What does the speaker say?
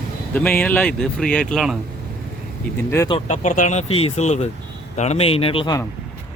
ഇത് മെയിനല്ല, ഇത് ഫ്രീ ആയിട്ടുള്ളതാണ്. ഇതിന്റെ തൊട്ടപ്പുറത്താണ് ഫീസ് ഉള്ളത്. ഇതാണ് മെയിനായിട്ടുള്ള സാധനം.